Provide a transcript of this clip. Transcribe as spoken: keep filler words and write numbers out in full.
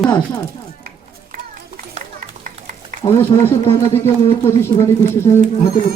আমাদের সদস্য কন্যাদিকে অনুরোধ করছি শিবানী বিশ্বাসের হাতে।